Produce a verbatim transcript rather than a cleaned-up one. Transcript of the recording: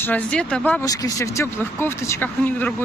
Раздета, бабушки все в теплых кофточках, у них другой.